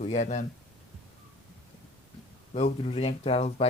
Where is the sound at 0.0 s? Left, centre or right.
Left.